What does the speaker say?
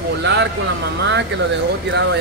Volar con la mamá que lo dejó tirado allá.